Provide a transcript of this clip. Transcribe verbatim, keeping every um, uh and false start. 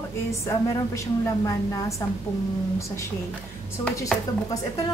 Is uh, meron pa siyang laman na sampung sachet. So which is ito bukas. Ito lang.